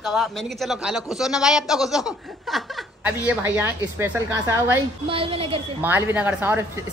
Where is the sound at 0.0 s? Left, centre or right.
Centre.